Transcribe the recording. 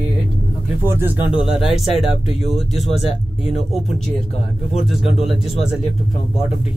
Before this gondola, right side up to you, this was a open chair car. Before this gondola, this was a lift from bottom to